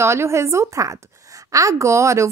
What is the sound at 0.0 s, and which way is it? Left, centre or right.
A woman's voice, right.